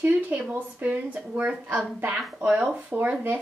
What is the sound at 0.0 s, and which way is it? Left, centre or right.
A woman's voice, right.